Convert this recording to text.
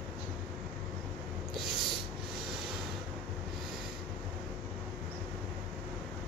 (no speech)